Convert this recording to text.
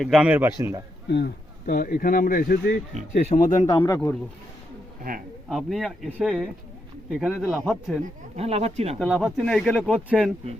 গ্রামের বাসিন্দা। হ্যাঁ, তা এখানে আমরা এসেছি, সেই সমাধানটা আমরা করব। হ্যাঁ। আপনি এসে এখানে যে লাফাচ্ছেন, হ্যাঁ, লাফাচ্ছি না। তা লাফাচ্ছেন না, এইখানে করছেন।